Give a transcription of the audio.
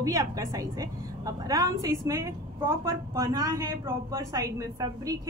भी आपका साइज है, आप आराम से इसमें प्रॉपर पना है, प्रॉपर साइड में फैब्रिक।